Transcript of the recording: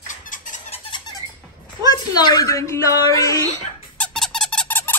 What's Laurie doing, Laurie?